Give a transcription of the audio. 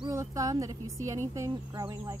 Rule of thumb that if you see anything growing like